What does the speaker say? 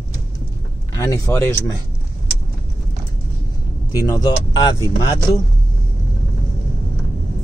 Ανηφορίζουμε την οδό Αδειμάντου.